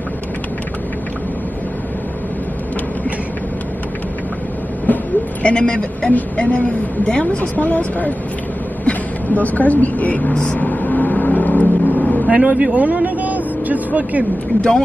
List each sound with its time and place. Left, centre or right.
4.9 s a sound: left
5.4 s a man's voice: left
7.5 s speech: left
10.3 s a man's voice: left
10.6 s vehicle: left
12.3 s speech: right
12.7 s vehicle: right